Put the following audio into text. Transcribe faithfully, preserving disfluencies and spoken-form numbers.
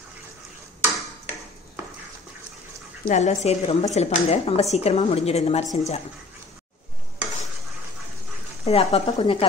இந்த அல்வா செய்கிறது ரொம்ப சுலபங்க, ரொம்ப சீக்கிரமாக முடிஞ்சிடும் இந்த மாதிரி செஞ்சால். இது அப்பப்போ கொஞ்சம்.